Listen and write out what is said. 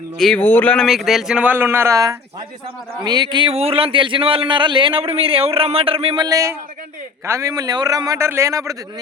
ఈ ఊర్లోనే మీకు తెలిసిన వాళ్ళు ఉన్నారా? మీకు ఈ ఊర్లో తెలిసిన వాళ్ళు ఉన్నారా? లేనప్పుడు మీరు ఎవరు రమ్మంటారు మిమ్మల్ని? కాదు, మిమ్మల్ని ఎవరు రమ్మంటారు లేనప్పుడు?